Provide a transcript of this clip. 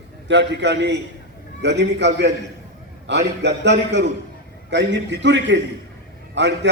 त्या ठिकाणी गनिमी काव्यांनी आणि गद्दारी करून काहींनी फितुरी केली आणि त्या.